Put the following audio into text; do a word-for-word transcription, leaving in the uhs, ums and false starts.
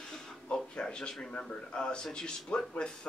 Okay, I just remembered. Uh, since you split with.